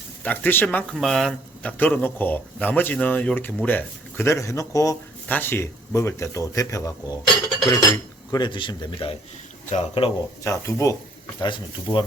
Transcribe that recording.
딱 드실 만큼만 딱 덜어놓고 나머지는 이렇게 물에 그대로 해놓고 다시 먹을 때 또 데펴갖고 그래 드시면 됩니다. 자, 그러고 자, 두부 다 했으면 두부.